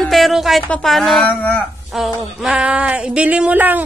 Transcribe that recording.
Pero kahit papano, oh, maibili mo lang.